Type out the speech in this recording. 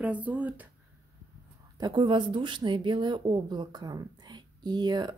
Образуют такое воздушное белое облако. И